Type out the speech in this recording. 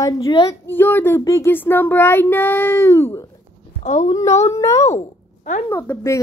100, you're the biggest number I know. Oh, no, no. I'm not the biggest.